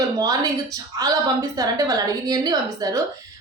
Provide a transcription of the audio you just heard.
Morning చాలా పంపిస్తారు, అంటే వాళ్ళు అడిగినవన్నీ పంపిస్తారు.